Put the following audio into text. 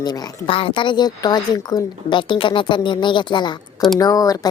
मिळाली. भारताने जे टॉस जिंकून बॅटिंग करण्याचा निर्णय घेतलेला तो 9 ओव्हर.